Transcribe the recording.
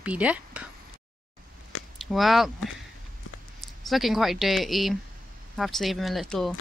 Dip. Well, it's looking quite dirty. I have to leave him a little.